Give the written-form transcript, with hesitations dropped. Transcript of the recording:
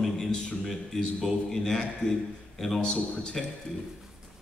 Instrument is both enacted and also protected.